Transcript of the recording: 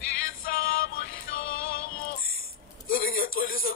Zobe ngiyaxolisa.